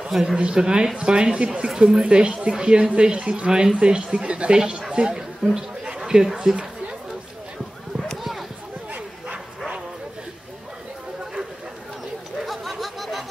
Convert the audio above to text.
Halten sich bereit. 72, 65, 64, 63, 60 und 40.